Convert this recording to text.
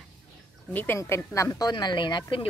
นี่เป็นลำต้นมันเลยนะขึ้นอยู่